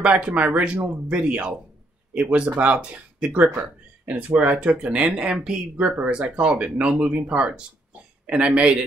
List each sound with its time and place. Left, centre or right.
0.0 s speech: right